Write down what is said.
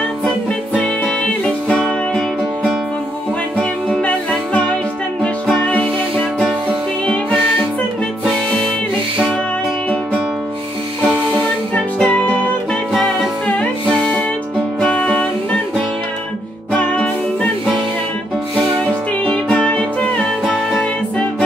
Herzen mit Seligkeit. Vom hohen Himmel ein leuchtendes Schweigen erfüllt die Herzen mit Seligkeit. Unterm Sternbild glänzt im Zelt wandern wir, wandern wir durch die weite, weiße Welt.